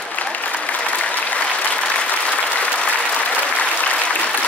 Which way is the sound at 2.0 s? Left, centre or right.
Left.